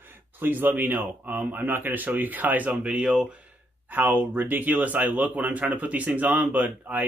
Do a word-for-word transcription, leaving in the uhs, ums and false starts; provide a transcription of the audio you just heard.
Please let me know. Um, I'm not gonna show you guys on video how ridiculous I look when I'm trying to put these things on, but I